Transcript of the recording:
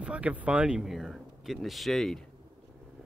If I can find him here, get in the shade.